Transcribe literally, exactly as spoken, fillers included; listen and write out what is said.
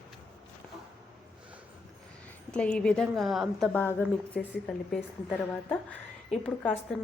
ఇట్లా ఈ విధంగా అంత బాగా మిక్స్ చేసి కలిపేసిన తర్వాత ఇప్పుడు కాస్త.